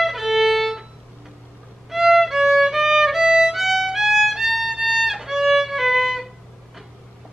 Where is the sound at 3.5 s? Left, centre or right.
Centre.